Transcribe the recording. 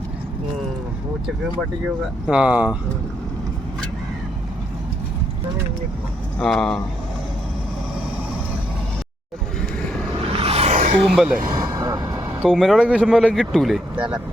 പൂച്ചക്കും പട്ടിക്കൊക്കെ. ആ ആ തൂമ്പല്ലേ? തൂമ്പിനോടൊക്കെ വിഷം പോലെ കിട്ടൂലേ? ചിലപ്പോ.